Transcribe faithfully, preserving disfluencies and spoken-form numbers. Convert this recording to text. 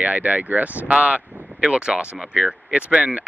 I digress. Uh, it looks awesome up here. It's been,